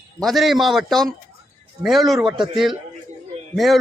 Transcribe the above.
மதுரை மாவட்டம் மேலூர் வட்டத்தில்.